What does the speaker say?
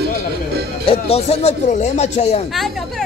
Entonces no hay problema, Chayanne. Ah, no, pero.